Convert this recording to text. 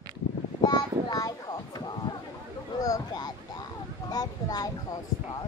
That's what I call sloth. Look at that. That's what I call sloth.